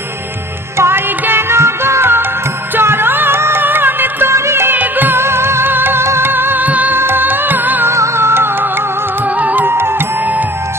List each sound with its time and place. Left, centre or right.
0.7 s music: right
4.7 s music: right
5.2 s music: right
7.9 s music: right
9.4 s music: right
9.7 s music: right